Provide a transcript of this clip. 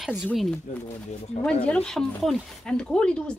شحال زوينين. الألوان ديالو. الألوان ديالهم حمقوني. عندك هو اللي دوز.